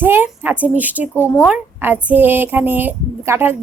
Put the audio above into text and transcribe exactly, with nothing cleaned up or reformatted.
আছে মিষ্টি কুমড়, আছে এখানে কাঁঠাল।